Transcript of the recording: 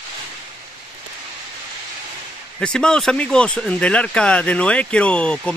Estimados amigos del Arca de Noé, quiero